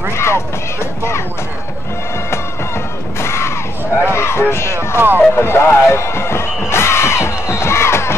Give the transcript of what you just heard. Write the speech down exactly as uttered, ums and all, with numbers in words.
Great bubble, big bubble in there. Packages on the dive.